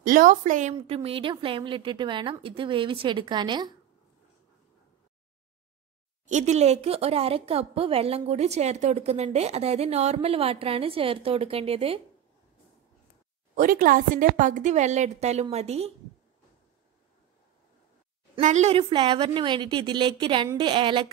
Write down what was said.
Law flame to medium ഫ്ലെയിമിലിട്ടിട്ട് വേണം ഇത് വേവിച്ചെടുക്കാൻ. ഇതിലേക്ക് ഒരു അര കപ്പ് വെള്ളം കൂടി ചേർത്ത് കൊടുക്കുന്നുണ്ട്. അതായത് നോർമൽ വാട്ടറാണ് ചേർത്ത് കൊടുക്കേണ്ടത്. ഒരു ഗ്ലാസിന്റെ പകുതി വെള്ളം എടുത്താലും മതി. നല്ലൊരു ഫ്ലേവറിന് വേണ്ടിയിട്ട് ഇതിലേക്ക് 2 ഏലക്ക.